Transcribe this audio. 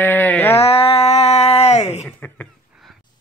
Yay!